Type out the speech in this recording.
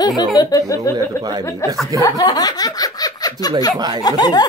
No, you don't have to buy me. That's good. Too late, pie. No.